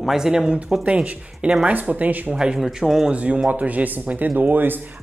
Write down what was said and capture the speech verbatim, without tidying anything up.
Mas ele é muito potente. Ele é mais potente que um Redmi Note onze, um Moto G cinquenta e dois.